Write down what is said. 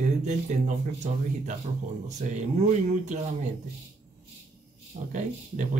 Del tendón flexor digital profundo. Se ve muy muy claramente. Ok, después.